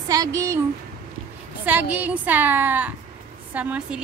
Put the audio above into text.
Saging. Saging sa mga.